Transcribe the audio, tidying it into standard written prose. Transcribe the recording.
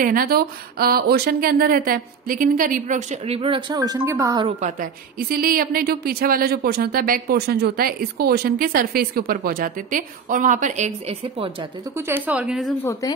रहना तो ओशन के अंदर रहता है, लेकिन इनका रिप्रोडक्शन ओशन के बाहर हो पाता है। इसीलिए ये अपने जो पीछे वाला जो पोर्शन होता है, बैक पोर्शन जो होता है, इसको ओशन के सरफेस के ऊपर पहुंचाते थे और वहां पर एग्स ऐसे पहुंच जाते हैं। तो कुछ ऐसे ऑर्गेनिजम्स होते हैं।